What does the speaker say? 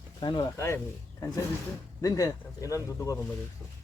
খাইন ওরা। খাই আমি। খাইন দিছে দিন খাই। এনাম দুধ কত মজা।